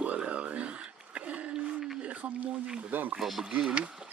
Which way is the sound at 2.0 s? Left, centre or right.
Right.